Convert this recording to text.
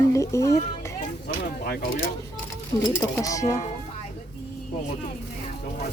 Ang liit. Hindi ito kasya.